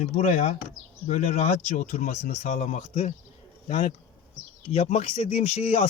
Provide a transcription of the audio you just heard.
Buraya böyle rahatça oturmasını sağlamaktı. Yani yapmak istediğim şeyi.